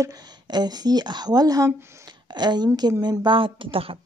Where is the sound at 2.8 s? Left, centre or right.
Right.